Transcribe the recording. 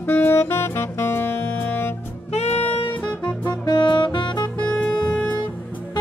(no speech)